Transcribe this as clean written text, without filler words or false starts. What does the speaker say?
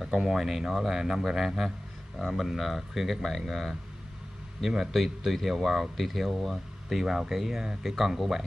Con mồi này nó là 5 gram ha. Mình khuyên các bạn nếu mà tùy vào cái cần của bạn.